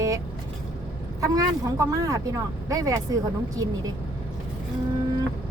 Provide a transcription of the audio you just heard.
ทำงานของก็มาพี่น้องได้แวะซื้อขนมจีนนี่เด้